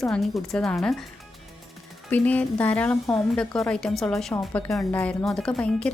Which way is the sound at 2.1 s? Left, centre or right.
Centre.